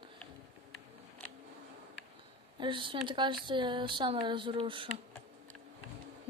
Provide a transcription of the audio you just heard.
Щось мені так кажется, я сам разрушу.